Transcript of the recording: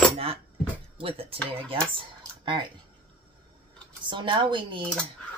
Not with it today, I guess. All right. So now we need